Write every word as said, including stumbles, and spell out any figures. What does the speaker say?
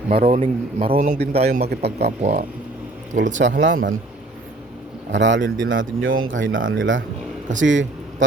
Marunong, marunong din tayong makipagkapwa. Tulad sa halaman, aralin din natin yung kahinaan nila. Kasi.